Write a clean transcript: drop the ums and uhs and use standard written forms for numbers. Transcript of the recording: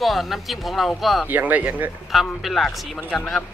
ก็น้ำจิ้มของเราก็ เอียงได้เอียงได้ ทำเป็นหลากสีเหมือนกันนะครับ